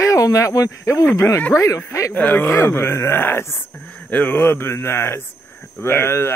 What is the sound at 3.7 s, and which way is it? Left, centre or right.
Speech, left.